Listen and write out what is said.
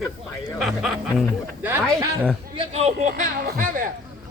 ไป เรียกเอาหัวมาแบบ